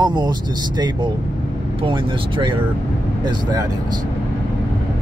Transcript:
Almost as stable pulling this trailer as that is.